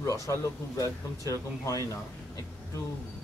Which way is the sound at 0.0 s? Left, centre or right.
Left.